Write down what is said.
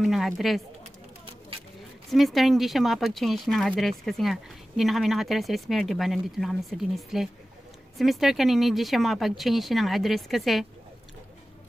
Ng address. Si Mr. hindi siya makapag-change ng address kasi nga hindi na kami nakatira sa Izmir, di ba? Nandito na kami sa Denizli. Si Mr. kanina hindi siya makapag-change ng address kasi.